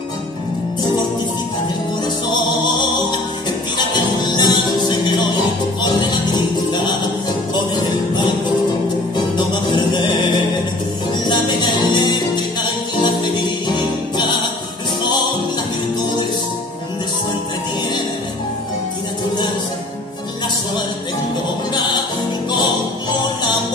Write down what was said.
Te fortifican el corazón. Tírate un lance que hoy corre la trinca, con el pago no va a perder. La vela eléctrica y la jeringa son las virtudes de su entretiene. Tírate un lance, la suerte es loca, como la.